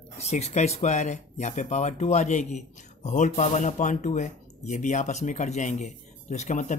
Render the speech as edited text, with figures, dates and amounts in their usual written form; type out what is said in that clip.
6 का स्क्वायर है, यहाँ पे पावर 2 आ जाएगी, होल पावर 1/2 है, ये भी आपस में कट जाएंगे। तो इसका मतलब।